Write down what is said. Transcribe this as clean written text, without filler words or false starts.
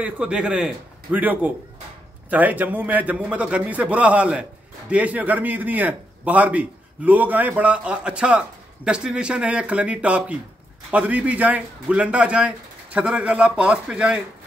इसको देख रहे हैं वीडियो को, चाहे जम्मू में है, जम्मू में तो गर्मी से बुरा हाल है, देश में गर्मी इतनी है, बाहर भी लोग आए, बड़ा अच्छा डेस्टिनेशन है ये खलैनी टॉप की। पदरी भी जाएं, गुलंडा जाएं, छतरगला पास पे जाएं।